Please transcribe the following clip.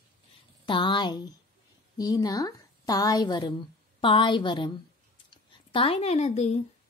தாய். ஈனா தாய் வரும், பாய் வரும். தாய்னா என்னது?